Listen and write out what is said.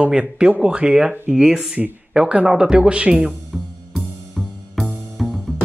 Nome é Theu Corrêa e esse é o canal da Teu Gostinho.